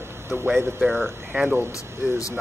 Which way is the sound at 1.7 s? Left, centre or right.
Left.